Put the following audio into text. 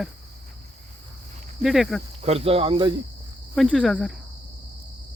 1.5 एकरात. खर्च अंदाजे? 25,000.